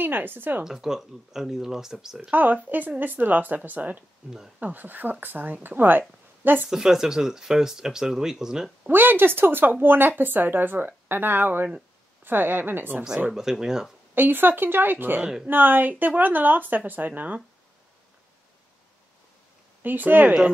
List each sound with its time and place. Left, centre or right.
0.0 s speech: right
0.7 s speech: centre
2.3 s speech: right
6.7 s speech: centre
8.9 s speech: right
13.3 s speech: centre
14.1 s speech: right
19.8 s speech: right